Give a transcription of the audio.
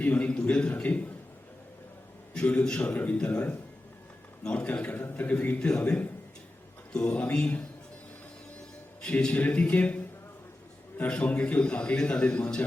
অনেক দূরে থাকে, শৈলজ সরকার বিদ্যালয়, নর্থ ক্যালকাটা, তাকে ফিরতে হবে। তো আমি সেই ছেলেটিকে তার সঙ্গে কেউ থাকলে তাদের মঞ্চে।